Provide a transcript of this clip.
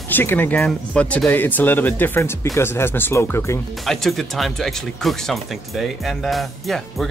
Chicken again, but today it's a little bit different because it has been slow cooking. I took the time to actually cook something today, and yeah, we're